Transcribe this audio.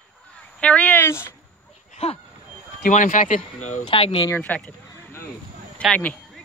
Here he is. Huh. Do you want infected? No. Tag me and you're infected. No. Tag me.